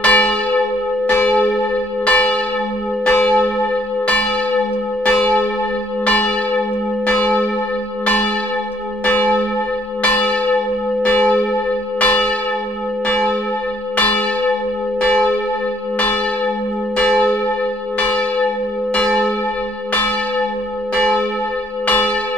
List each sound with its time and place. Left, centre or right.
0.0 s church bell: left
13.9 s church bell: left
16.9 s church bell: left
20.9 s church bell: left